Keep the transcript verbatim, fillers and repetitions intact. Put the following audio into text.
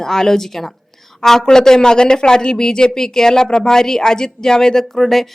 ആലോചിക്കണം. ആക്കുളത്തെ മകന്റെ ഫ്ളാറ്റിൽ B J P Kerala പ്രഭാരി Ajith ജാവദേക്കറുടെ.